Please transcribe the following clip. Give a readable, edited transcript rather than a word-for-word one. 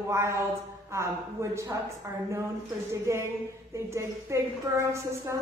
Wild, woodchucks are known for digging. They dig big burrow systems.